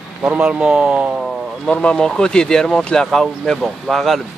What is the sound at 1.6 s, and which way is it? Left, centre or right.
Speech, centre.